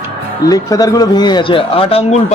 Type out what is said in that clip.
Leg ফেদারগুলো ভেঙে গেছে, 8 আঙ্গুল।